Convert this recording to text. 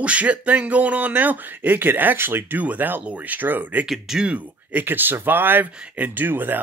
Bullshit thing going on now, it could actually do without Laurie Strode. It could survive and do without.